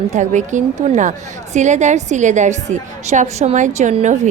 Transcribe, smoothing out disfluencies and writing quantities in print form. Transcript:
থাকবে, কিন্তু না, শ্রীলেদার্সই সব সময়ের জন্য।